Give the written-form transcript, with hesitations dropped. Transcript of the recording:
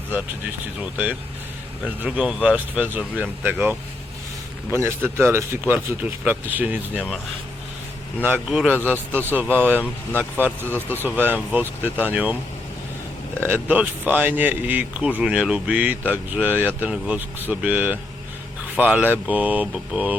Za 30 zł. Więc drugą warstwę zrobiłem tego, bo niestety, ale w kwarcu tu już praktycznie nic nie ma. Na górę zastosowałem, na kwarcy zastosowałem wosk tytanium. Dość fajnie i kurzu nie lubi, także ja ten wosk sobie chwalę, bo